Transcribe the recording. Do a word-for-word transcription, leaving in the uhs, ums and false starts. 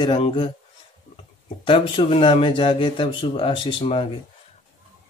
रंग। तब शुभ नामे जागे, तब शुभ आशीष मांगे।